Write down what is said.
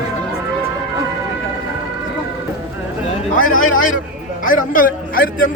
1000 1000 1000 1050 1050.